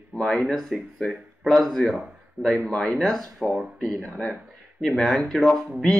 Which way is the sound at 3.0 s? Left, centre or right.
Centre.